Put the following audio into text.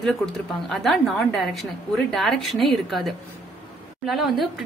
இதுல கொடுத்துருப்பாங்க. அதான் நான் டைரக்ஷனல், ஒரு டைரக்ஷனே இருக்காது. நம்மளால வந்து.